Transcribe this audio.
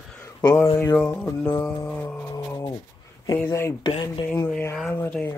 I don't know. He's a bending reality.